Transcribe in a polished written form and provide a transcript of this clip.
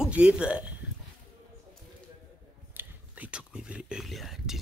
Together. They took me very early. I didn't.